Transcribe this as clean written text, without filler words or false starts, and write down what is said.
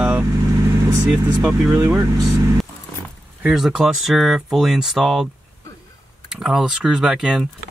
We'll see if this puppy really works. Here's the cluster fully installed. Got all the screws back in.